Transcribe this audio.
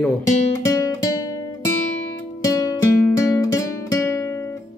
No.